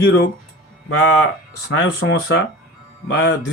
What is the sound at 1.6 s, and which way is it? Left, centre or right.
Speech, left.